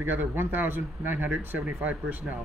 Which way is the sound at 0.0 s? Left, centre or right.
Right.